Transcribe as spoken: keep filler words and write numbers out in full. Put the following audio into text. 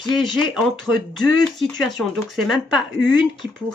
Piégé entre deux situations. Donc, c'est même pas une qui pourrait.